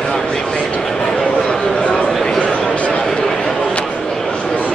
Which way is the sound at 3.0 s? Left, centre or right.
Centre.